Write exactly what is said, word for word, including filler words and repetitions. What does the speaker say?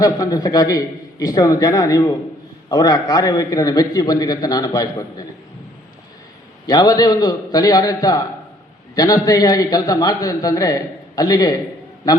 ಸಂದರ್ಶಕ್ಕಾಗಿ ಇಷ್ಟೊಂದು ಜನ ನೀವು ಅವರ ಕಾರ್ಯವೈಖರಿಯನ್ನು ಮೆಚ್ಚಿ ಬಂದಿದೆ ಅಂತ ನಾನು ಭಾವಿಸ್ಕೊತಿದ್ದೇನೆ. ಯಾವುದೇ ಒಂದು ಸ್ಥಳೀಯ ಆಡಳಿತ ಜನಸ್ನೇಹಿಯಾಗಿ ಕೆಲಸ ಮಾಡ್ತದೆ ಅಂತಂದರೆ ಅಲ್ಲಿಗೆ ನಮ್ಮ.